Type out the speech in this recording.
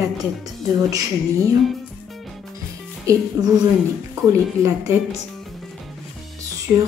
La tête de votre chenille et vous venez coller la tête sur